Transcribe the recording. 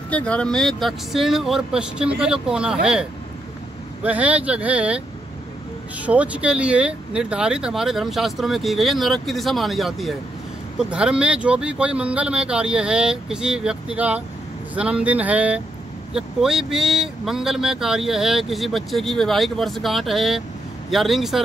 आपके घर में दक्षिण और पश्चिम का जो कोना है वह जगह शौच के लिए निर्धारित हमारे धर्मशास्त्रों में की गई है, नरक की दिशा मानी जाती है। तो घर में जो भी कोई मंगलमय कार्य है, किसी व्यक्ति का जन्मदिन है या कोई भी मंगलमय कार्य है, किसी बच्चे की वैवाहिक वर्षगांठ है या रिंग।